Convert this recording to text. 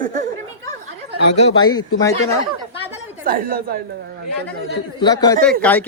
अगं बाई, तू माहिती ना? साईडला साईडला. तुला कळतंय काय?